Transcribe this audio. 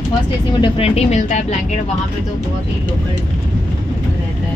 First AC में different ही मिलता है ब्लैंकेट, वहाँ पे तो बहुत ही लोकल रहता है।